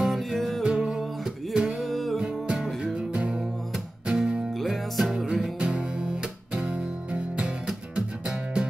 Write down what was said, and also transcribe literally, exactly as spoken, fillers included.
You, you, you, glycerine.